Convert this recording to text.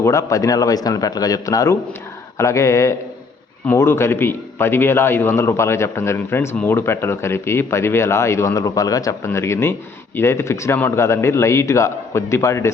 కూడా 10 నెలల వయసు కలిగిన పెట్టలుగా చెప్తున్నారు. అలాగే మూడు కలిపి 10,500 రూపాయలుగా చెప్పడం జరిగింది ఫ్రెండ్స్. మూడు పెట్టలు కలిపి 10,500 రూపాయలుగా చెప్పడం జరిగింది. ఇదైతే ఫిక్స్డ్ అమౌంట్ కాదండి, లైట్గా కొద్దిపాటి.